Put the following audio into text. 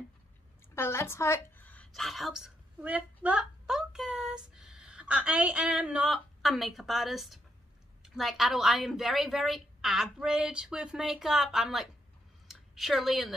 But let's hope that helps with the focus. I am not a makeup artist, like at all. I am very, very average with makeup. I'm like surely in the